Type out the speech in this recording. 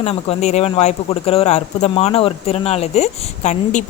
நமக்கு வந்து இறைவன் வாய்ப்பு கொடுக்குற ஒரு அற்புதமான ஒரு திருநாள் இது. கண்டிப்பாக.